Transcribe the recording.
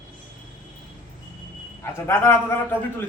আচ্ছা, দাদার হাতে তাহলে ট্রফি তুলে।